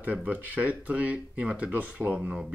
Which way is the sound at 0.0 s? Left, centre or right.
Centre.